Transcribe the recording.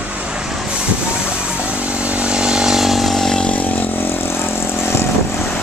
(no speech)